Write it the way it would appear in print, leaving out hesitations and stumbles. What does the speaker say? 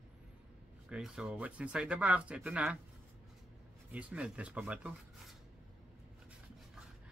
Okay, so what's inside the box? Ito na. I-smell test pa ba to?